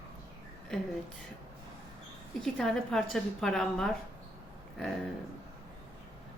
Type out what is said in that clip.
Evet. İki tane parça bir param var.